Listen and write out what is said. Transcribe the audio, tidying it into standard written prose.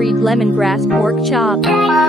Lemongrass pork chop.